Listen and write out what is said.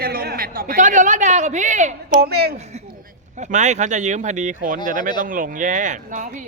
พี่ต้นโดนล้อด่ากับพี่ ผมเอง ไม่เขาจะยืมพอดีคนจะได้ไม่ต้องลงแยก น้องพี่